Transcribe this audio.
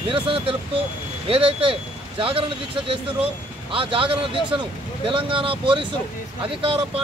నిరసన తెలుపుతూ ఏదైతే జాగరణ దీక్ష చేస్తున్నారో ఆ జాగరణ దీక్షను తెలంగాణ పోలీసులు అధికార